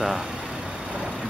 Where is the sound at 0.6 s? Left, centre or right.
Right.